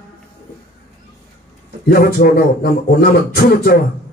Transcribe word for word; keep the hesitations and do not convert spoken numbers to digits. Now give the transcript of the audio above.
Ya ho chona ona ona ma chumo chawa.